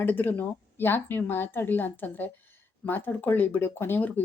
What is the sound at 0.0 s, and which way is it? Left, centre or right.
Speech, left.